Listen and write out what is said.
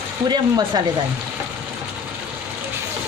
पूरे मसालेदानी।